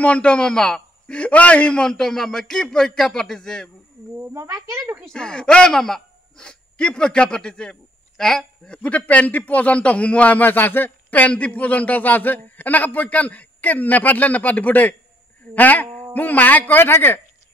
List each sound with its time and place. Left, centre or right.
0.0 s a man's voice: left
4.4 s a woman's voice: right
5.0 s speech: centre
6.4 s a man's voice: centre
8.8 s a man's voice: left